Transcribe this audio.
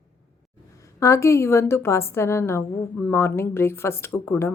ಹಾಗೆ ಈ ಒಂದು ಪಾಸ್ತಾನ ನಾವು ಮಾರ್ನಿಂಗ್ ಬ್ರೇಕ್ಫಾಸ್ಟ್ಗೂ ಕೂಡ.